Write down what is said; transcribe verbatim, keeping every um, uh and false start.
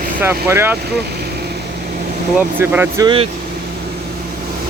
Все в порядку. Хлопці працюють.